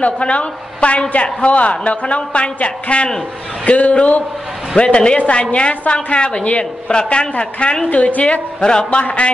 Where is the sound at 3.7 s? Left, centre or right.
Left.